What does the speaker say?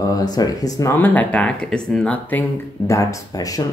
His normal attack is nothing that special.